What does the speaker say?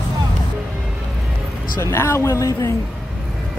So now we're leaving.